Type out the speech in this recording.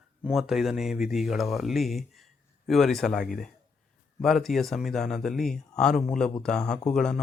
35ನೇ ವಿಧಿಗಳಲ್ಲಿ ವಿವರಿಸಲಾಗಿದೆ. ಭಾರತೀಯ ಸಂವಿಧಾನದಲ್ಲಿ ಆರು ಮೂಲಭೂತ ಹಕ್ಕುಗಳನ್ನು.